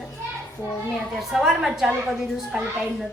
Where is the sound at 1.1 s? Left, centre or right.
Centre.